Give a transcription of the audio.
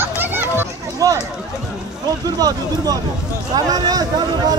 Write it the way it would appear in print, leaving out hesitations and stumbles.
Var. Durma abi, durma abi. Sana ne?